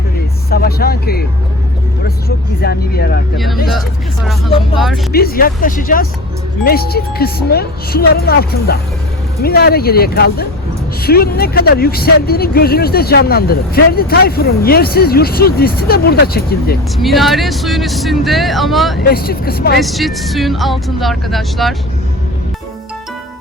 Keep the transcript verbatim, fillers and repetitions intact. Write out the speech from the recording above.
Savaşan Köyü. Burası çok gizemli bir yer arkadaşlar. Yanımda Farah Hanım var. Biz yaklaşacağız. Mescit kısmı suların altında. Minare geriye kaldı. Suyun ne kadar yükseldiğini gözünüzde canlandırın. Ferdi Tayfur'un Yersiz Yurtsuz dizisi de burada çekildi. Minare suyun üstünde ama Mescit kısmı mescit suyun altında arkadaşlar.